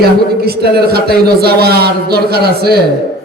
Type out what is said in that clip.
ইহুদি খ্রিস্টানের খাতায় যাওয়ার দরকার আছে?